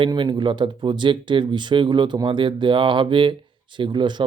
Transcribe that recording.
অ্যাসাইনমেন্টগুলো অর্থাৎ প্রজেক্টের বিষয়গুলো তোমাদের দেওয়া হবে, সেগুলো সব।